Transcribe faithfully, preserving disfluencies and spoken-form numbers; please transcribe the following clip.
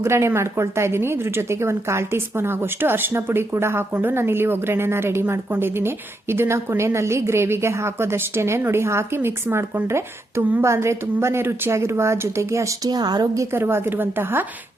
ಒಗ್ಗರಣೆ ಮಾಡ್ಕೊಳ್ತಾ ಇದ್ದೀನಿ. ಇದ್ರ ಜೊತೆಗೆ ಒಂದು ಕಾಲು ಟೀ ಸ್ಪೂನ್ ಆಗುವಷ್ಟು ಅರಿಶಿನ ಪುಡಿ ಕೂಡ ಹಾಕೊಂಡು ನಾನಿಲ್ಲಿ ಒಗ್ಗರಣೆನ ರೆಡಿ ಮಾಡ್ಕೊಂಡಿದ್ದೀನಿ. ಇದನ್ನ ಕೊನೆಯಲ್ಲಿ ಗ್ರೇವಿಗೆ ಹಾಕೋದಷ್ಟೇನೆ. ನೋಡಿ, ಹಾಕಿ ಮಿಕ್ಸ್ ಮಾಡ್ಕೊಂಡ್ರೆ ತುಂಬಾ ಅಂದ್ರೆ ತುಂಬಾನೇ ರುಚಿಯಾಗಿರುವ ಜೊತೆಗೆ ಅಷ್ಟೇ ಆರೋಗ್ಯಕರವಾಗಿರುವಂತಹ.